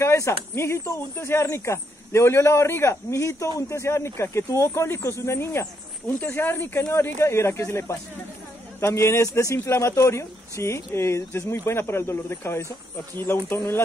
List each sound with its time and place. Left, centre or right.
0.0 s speech: left